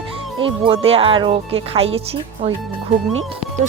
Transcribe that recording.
এই বোঁদে আর ওকে খাইয়েছি ওই ঘুগনি। তো।